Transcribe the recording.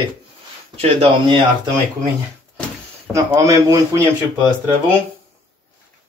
Ce Doamne, iartă-mă cu mine. No, oameni buni, punem și păstrăvul.